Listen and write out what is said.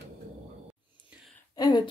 Evet.